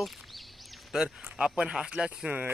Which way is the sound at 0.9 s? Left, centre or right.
Centre.